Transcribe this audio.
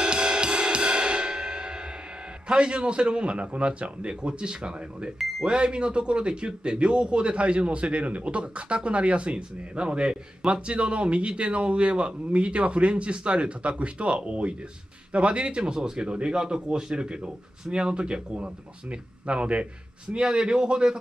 体重乗せるもんがなくなっちゃうんで、こっちしかないので、親指のところでキュッて両方で体重乗せれるんで、音が硬くなりやすいんですね。なので、マッチドの右手の上は、右手はフレンチスタイルで叩く人は多いです。だからバディリッチもそうですけど、レガートこうしてるけど、スネアの時はこうなってますね。なので、スネアで両方で叩